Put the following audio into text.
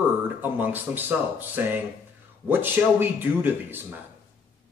Amongst themselves, saying, "What shall we do to these men?